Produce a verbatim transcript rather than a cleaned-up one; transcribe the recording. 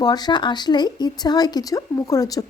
বর্ষা আসলেই ইচ্ছা হয় কিছু মুখরোচক।